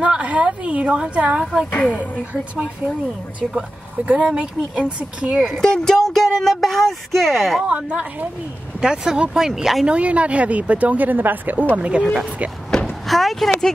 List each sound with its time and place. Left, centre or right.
0.0 s speech: right
1.7 s speech: left
4.0 s speech: right
5.5 s speech: centre
7.6 s speech: right
8.8 s speech: centre
9.8 s speech: right
11.7 s speech: right
13.0 s a sound: centre